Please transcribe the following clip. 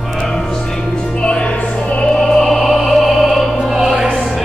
And sings my soul, my